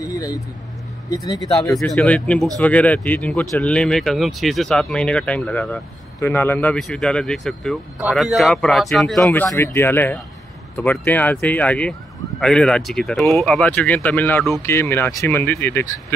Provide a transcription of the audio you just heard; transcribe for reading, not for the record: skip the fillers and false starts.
ही रही थी इतनी किताबें, क्योंकि इसके अंदर इतनी बुक्स वगैरह थी जिनको चलने में कम से कम 6 से 7 महीने का टाइम लगा था। तो ये नालंदा विश्वविद्यालय देख सकते हो, भारत का प्राचीनतम विश्वविद्यालय है। तो बढ़ते हैं आज से ही आगे अगले राज्य की तरफ। तो अब आ चुके हैं तमिलनाडु के मीनाक्षी मंदिर, ये देख सकते।